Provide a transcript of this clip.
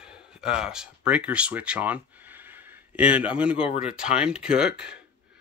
Breaker switch on, and I'm going to go over to timed cook.